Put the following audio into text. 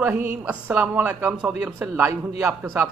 रहीम, अस्सलाम वालेकुम। सऊदी अरब से लाइव हूँ जी आपके साथ।